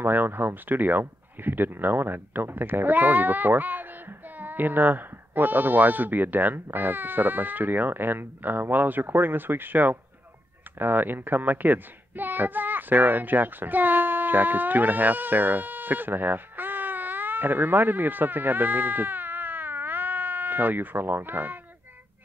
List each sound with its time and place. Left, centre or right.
0.0 s a child's voice: right